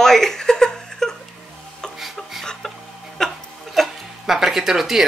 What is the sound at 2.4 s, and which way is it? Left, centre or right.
Music, centre.